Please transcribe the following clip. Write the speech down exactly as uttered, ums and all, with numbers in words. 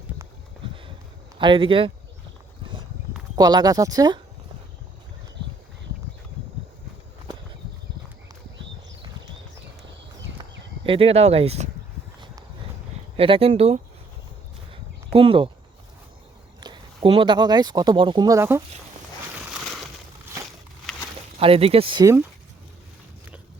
আর এদিকে কলা গাছ আছে। এদিকে দাও গাইস, এটা কিন্তু কুমড়ো। কুমড়ো দেখো গাইস, কত বড় কুমড়ো দেখো। আর এদিকে সিম।